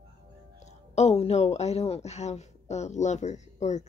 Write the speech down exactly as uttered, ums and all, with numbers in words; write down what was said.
Oh, no, I don't have a lover or